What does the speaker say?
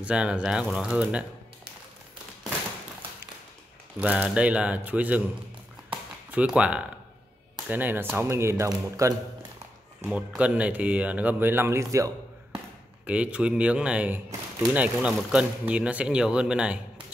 Ra là giá của nó hơn đấy. Và đây là chuối rừng, chuối quả. Cái này là 60.000 đồng một cân. Một cân này thì nó ngâm với 5 lít rượu. Cái chuối miếng này, túi này cũng là một cân, nhìn nó sẽ nhiều hơn bên này.